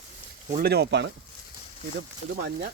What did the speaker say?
ഉള്ളു ചുവപ്പാണ്. ഇത് മഞ്ഞ.